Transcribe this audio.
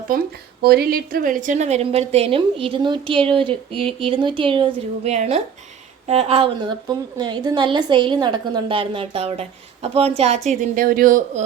അപ്പം 1 ലിറ്റർ വെളിച്ചെണ്ണ വരുമ്പോഴത്തേനും 270 രൂപയാണ് ആവുന്നത്. അപ്പം ഇത് നല്ല സെയിൽ നടക്കുന്നുണ്ടായിരുന്നു കേട്ടോ അവിടെ. അപ്പോൾ ആ ചാച്ച ഇതിന്റെ ഒരു